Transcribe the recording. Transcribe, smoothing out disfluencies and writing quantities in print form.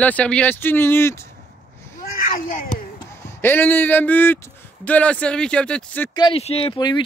La Serbie reste une minute. Et le 9e but de la Serbie qui va peut-être se qualifier pour les 8.